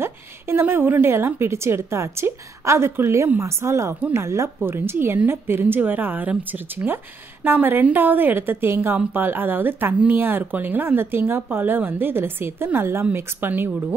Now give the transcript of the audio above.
இந்த மாதிரி உருண்டையெல்லாம் பிடிச்சு எடுத்தாச்சு. அதுக்குள்ளேயே மசாலாவும் நல்லா பொரிஞ்சு எண்ணெய் பிரிஞ்சு வர ஆரம்பிச்சிருச்சுங்க. நாம் ரெண்டாவது எடுத்த தேங்காய் பால், அதாவது தண்ணியாக இருக்கும் இல்லைங்களா, அந்த தேங்காய் பாலை வந்து இதில் சேர்த்து நல்லா மிக்ஸ் பண்ணி விடுவோம்.